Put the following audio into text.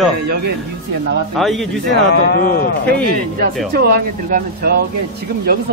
네, 여기 뉴스에 나왔던. 아, 이게 뉴스에 나왔던 그 K. 이제 속초항에 들어가면 저게 지금 여기서.